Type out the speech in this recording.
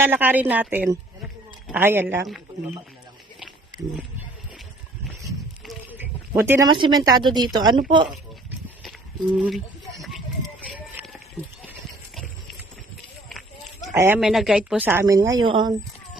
Lalakarin natin. Ayan lang. Buti naman simentado dito. Ano po? Ayan, may nag-guide po sa amin ngayon.